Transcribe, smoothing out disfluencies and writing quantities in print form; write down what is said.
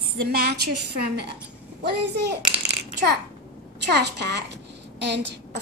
The mattress from, what is it? Trashpak, and a